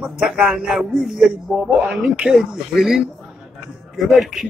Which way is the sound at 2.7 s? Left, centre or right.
Centre.